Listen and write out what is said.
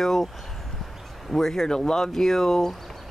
We're here to love you.